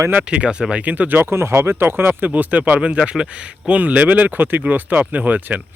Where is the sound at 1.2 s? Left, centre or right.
Right.